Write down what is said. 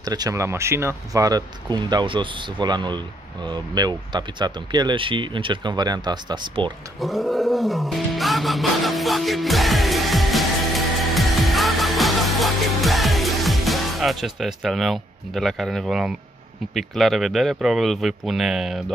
Trecem la mașină, vă arăt cum dau jos volanul meu tapițat în piele și încercăm varianta asta sport. Acesta este al meu, de la care ne vom lua un pic la revedere. Probabil voi pune.